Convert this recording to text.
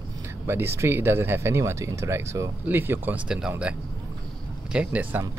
But this tree, it doesn't have anyone to interact, so leave your constant down there. Okay, that's some